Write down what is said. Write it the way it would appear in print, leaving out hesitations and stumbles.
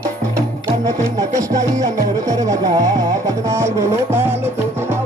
మన్ను తిన్న కిష్టయ్య నోరు తెరవగా 14 లోకాలు చూసిన.